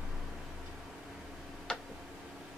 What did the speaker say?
(no speech)